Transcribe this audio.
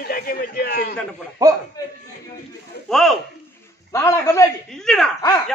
ஓ. ஓ. நானா கம்யூனிட்டி? இல்லடா.